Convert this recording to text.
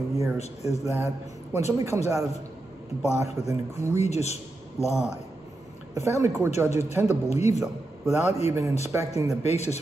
Years is that when somebody comes out of the box with an egregious lie, the family court judges tend to believe them without even inspecting the basis.